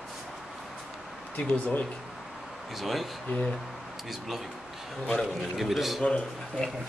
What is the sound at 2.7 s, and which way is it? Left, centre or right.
Speech, centre.